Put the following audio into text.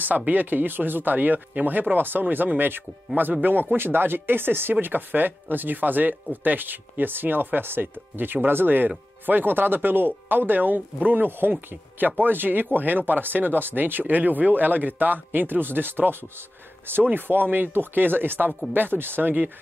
Sabia que isso resultaria em uma reprovação no exame médico, mas bebeu uma quantidade excessiva de café antes de fazer o teste, e assim ela foi aceita. Jeitinho brasileiro. Foi encontrada pelo aldeão Bruno Ronchi, que após de ir correndo para a cena do acidente, ele ouviu ela gritar entre os destroços. Seu uniforme turquesa estava coberto de sangue.